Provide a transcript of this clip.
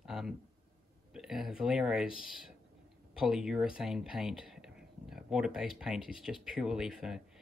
Valero's polyurethane paint, water-based paint, is just purely for